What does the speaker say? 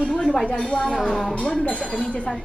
Dua nu bajau luar lah. Luar nu dah siapkan meja.